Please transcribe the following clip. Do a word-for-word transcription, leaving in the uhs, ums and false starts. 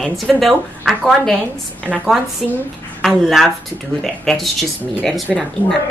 Even though I can't dance and I can't sing, I love to do that. That is just me. That is when I'm in my